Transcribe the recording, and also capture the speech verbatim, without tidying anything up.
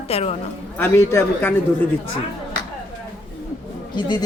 তেরো আনা। আমি এটা আমি কানে ধরে দিচ্ছি। কি দিয়ে?